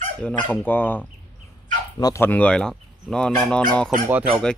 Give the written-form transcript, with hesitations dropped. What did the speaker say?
Chứ nó không có, nó thuần người lắm, nó không có theo cái.